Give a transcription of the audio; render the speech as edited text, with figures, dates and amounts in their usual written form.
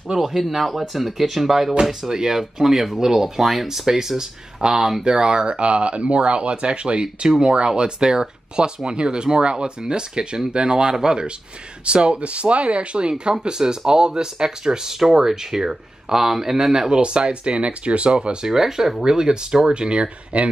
Little hidden outlets in the kitchen, by the way, so that you have plenty of little appliance spaces. There are more outlets, actually two more outlets there, plus one here. There's more outlets in this kitchen than a lot of others. So the slide actually encompasses all of this extra storage here. And then that little side stand next to your sofa. So you actually have really good storage in here, and